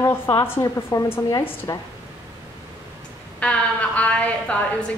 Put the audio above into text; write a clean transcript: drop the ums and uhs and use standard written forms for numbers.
General thoughts on your performance on the ice today? I thought it was a